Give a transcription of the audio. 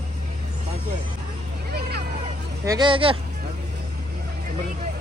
हे घे, हे घे.